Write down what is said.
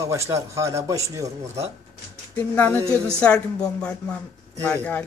Savaşlar hala başlıyor orada. Demin anlatıyordun, Sargın bombardıman var galiba.